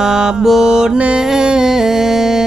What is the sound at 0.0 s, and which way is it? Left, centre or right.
Mantra, right.